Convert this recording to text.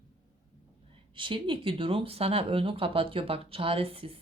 Şimdiki durum sana önü kapatıyor. Bak, çaresiz.